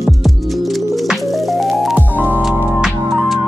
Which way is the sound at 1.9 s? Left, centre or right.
Right.